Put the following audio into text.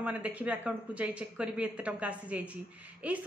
ମାନେ ଦେଖିବେ, ଆକାଉଣ୍ଟକୁ ଯାଇ ଚେକ୍ କରିବେ, ଏତେ ଟଙ୍କା ଆସିଯାଇଛି। ଏଇ।